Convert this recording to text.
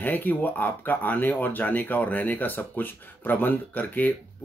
है कि वो आपका आने और जाने का और रहने का सब कुछ प्रबंध करके।